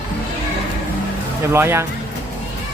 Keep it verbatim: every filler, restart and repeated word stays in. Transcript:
เรียบร้อยยัง